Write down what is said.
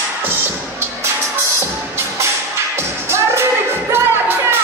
Горыныч, дай огня!